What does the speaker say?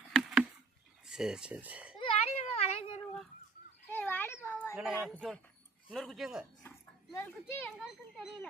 சரி சரி. இது வாடி, நம்ம வளைய தருவோம். சரி வாடி போவோம். இன்னொரு குச்சி எங்க? இன்னொரு குச்சி எங்க இருக்குன்னு தெரியல.